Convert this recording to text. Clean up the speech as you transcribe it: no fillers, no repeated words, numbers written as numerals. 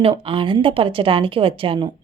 ఆనందపరచడానికి వచ్చాను.